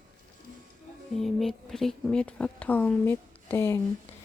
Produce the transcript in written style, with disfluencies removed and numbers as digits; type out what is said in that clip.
มีเม็ดพริกเม็ดฟักทองเม็ดแตง